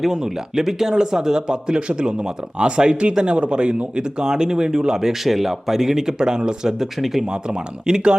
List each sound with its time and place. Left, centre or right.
0.0 s speech: centre
7.3 s speech: centre